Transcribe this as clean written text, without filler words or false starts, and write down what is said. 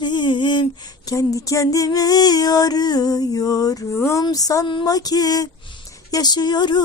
Kendi kendimi arıyorum, sanma ki yaşıyorum.